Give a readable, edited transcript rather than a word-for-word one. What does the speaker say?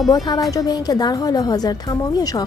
با توجه به اینکه در حال حاضر تمامی.